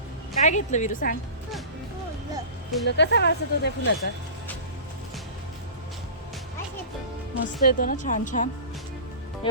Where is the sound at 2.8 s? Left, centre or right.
Left.